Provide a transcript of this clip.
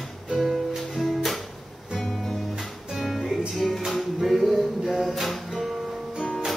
ยังที่เหมือนเดิม